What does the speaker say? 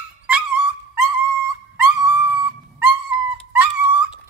(no speech)